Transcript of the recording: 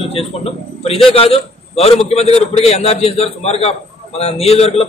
చేసుకుంటున్నాం. మరి ఇదే కాదు, గౌరవ ముఖ్యమంత్రి గారు ఇప్పటికే ఎన్ఆర్జీఎస్ ద్వారా సుమారుగా మన నియోజకవర్గంలో